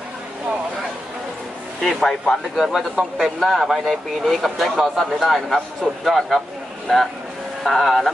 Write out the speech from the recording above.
ที่ใฝ่ฝันเหลือเกินว่าจะต้องเต็มหน้าภายในปีนี้กับแจ็คดอสันให้ได้นะครับ สุดยอดครับนะ น้ำ